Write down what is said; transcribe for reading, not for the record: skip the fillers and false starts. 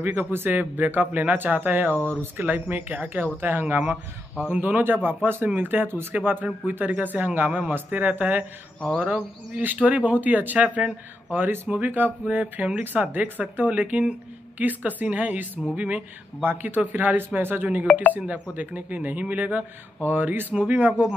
कपूर से ब्रेकअप लेना चाहता है और उसके लाइफ में क्या क्या होता है हंगामा, और उन दोनों जब आपस में मिलते हैं तो उसके बाद फ्रेंड पूरी तरीके से हंगामे मस्ती रहता है। और अब स्टोरी बहुत ही अच्छा है फ्रेंड, और इस मूवी का पूरे फैमिली के साथ देख सकते हो, लेकिन किस का सीन है इस मूवी में। बाकी तो फिलहाल इसमें ऐसा जो निगेटिव सीन आपको देखने के लिए नहीं मिलेगा। और इस मूवी में आपको।